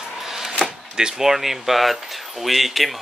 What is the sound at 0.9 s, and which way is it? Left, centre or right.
Speech, right.